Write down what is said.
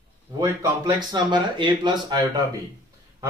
वो एक complex number है a plus iota b।